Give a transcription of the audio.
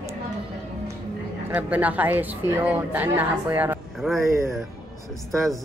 ረብና ከዓ የስፍዮ፣ ጥዕና ሃቦ ያ ረብ። ሕራይ ኡስታዝ።